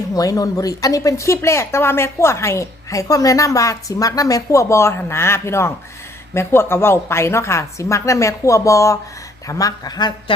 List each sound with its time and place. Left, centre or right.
0.1 s speech: centre